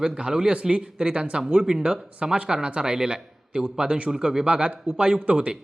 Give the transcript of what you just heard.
घालवली असली तरी त्यांचा मूळ पिंड समाजकारणाचा राहिलेला आहे. ते उत्पादन शुल्क विभागात उपायुक्त होते.